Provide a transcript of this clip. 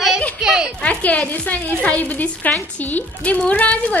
Sikit. Okay, this one is saya beli scrunchie. Ni murah je kot.